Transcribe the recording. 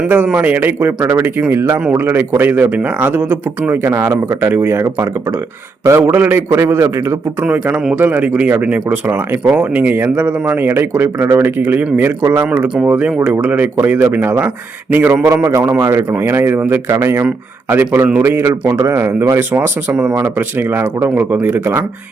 எந்த விதமான எடை குறைப்பு நடவடிக்கையும் இல்லாமல் உடல் எடை குறையுது அப்படின்னா அது வந்து புற்றுநோய்க்கான ஆரம்ப கட்ட அறிகுறியாக பார்க்கப்படுது. இப்போ உடல் எடை குறைவது அப்படின்றது புற்றுநோய்க்கான முதல் அறிகுறி அப்படின்னு கூட சொல்லலாம். இப்போ நீங்கள் எந்த விதமான எடை குறைப்பு நடவடிக்கைகளையும் மேற்கொள்ளாமல் இருக்கும்போதே உங்களுடைய உடல் எடை குறையுது அப்படின்னா தான் நீங்கள் ரொம்ப ரொம்ப கவனமாக இருக்கணும். ஏன்னா இது வந்து கணையம், அதே போல் நுரையீரல் போன்ற இந்த மாதிரி சுவாசம் சம்பந்தமான பிரச்சனைகளாக கூட உங்களுக்கு வந்து இருக்கலாம்.